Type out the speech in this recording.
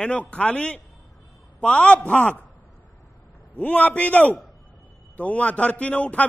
એનો ખાલી પાપ ભાગ હું આપી દઉં તો હું આ ધરતીને ઉઠાવી.